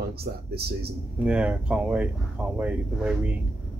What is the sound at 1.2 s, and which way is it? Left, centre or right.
Speech, centre.